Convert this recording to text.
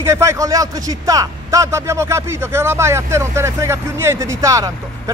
Che fai con le altre città? Tanto abbiamo capito che oramai a te non te ne frega più niente di Taranto.